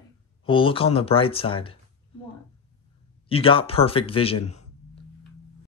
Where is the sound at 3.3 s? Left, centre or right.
Centre.